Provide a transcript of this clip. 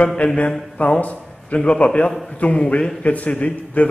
Comme elle-même pense, je ne dois pas perdre, plutôt mourir que de céder devant.